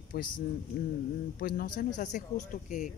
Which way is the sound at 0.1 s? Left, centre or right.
Left.